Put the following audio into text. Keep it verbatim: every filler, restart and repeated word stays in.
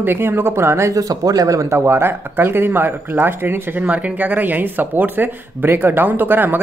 देखें हम लोग का पुराना जो सपोर्ट लेवल बनता हुआ आ रहा है, कल के दिन last trading session market क्या करा, यहीं सपोर्ट से ब्रेक डाउन तो करा, मगर।